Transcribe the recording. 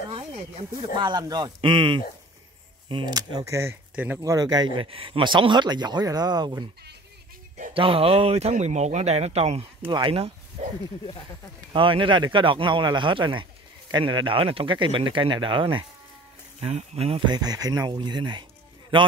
Hái này thì em tưới được 3 lần rồi. Ừ. Ừ, ok, thì nó cũng có đôi cây vậy. Nhưng mà sống hết là giỏi rồi đó Quỳnh. Trời ơi, tháng 11 nó đè nó trồng lại nó. Thôi nó ra được cái đọt nâu này là hết rồi nè. Cây này là đỡ nè, trong các cây bệnh thì cây này đỡ nè. Đó, nó phải nâu như thế này. Rồi.